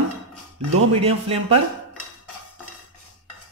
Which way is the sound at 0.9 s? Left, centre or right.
Centre.